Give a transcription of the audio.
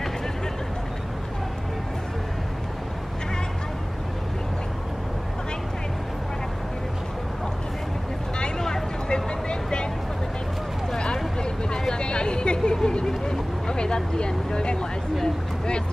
I know I have to live with it then for the next Sorry, I don't have to live with it. I'm leaving you to live with it. Okay, that's the end. No more, I swear.